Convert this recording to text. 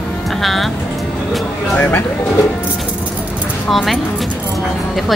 อ่ะฮะ ไปไหม พอไหม เดี๋ยวเฟิร์น